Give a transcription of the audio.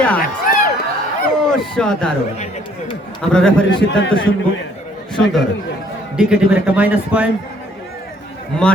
অসাধারণ। আমরা রেফারির সিদ্ধান্ত শুনবো। সুন্দর, ডিকে টিমের একটা মাইনাস পয়েন্ট।